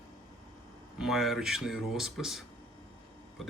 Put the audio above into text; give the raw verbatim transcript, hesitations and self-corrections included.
Має ручний розпис.